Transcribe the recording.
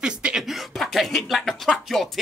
Fist it in, pack a hit like the crack your.